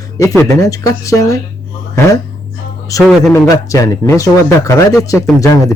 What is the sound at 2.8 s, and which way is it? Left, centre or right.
Speech, centre.